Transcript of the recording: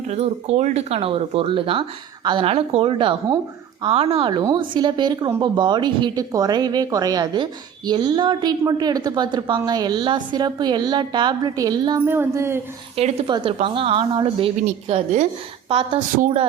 ஒரு கோல்டுக்கான ஒரு பொருள் தான். அதனால் கோல்டாகும். ஆனாலும் சில பேருக்கு ரொம்ப பாடி ஹீட்டு குறையவே குறையாது. எல்லா ட்ரீட்மெண்ட்டும் எடுத்து பார்த்துருப்பாங்க, எல்லா சிரப்பு, எல்லா டேப்லெட் எல்லாமே வந்து எடுத்து பார்த்துருப்பாங்க. ஆனாலும் பேபி நிற்காது. பார்த்தா சூடாக.